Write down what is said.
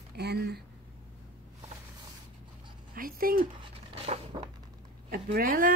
And I think umbrella.